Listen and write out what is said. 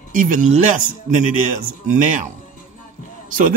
Even less than it is now. So.